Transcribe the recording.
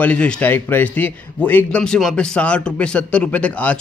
वाली जो strike price थी वो एकदम से वहाँ पे 60 रुपये 70 रुपये तक आ।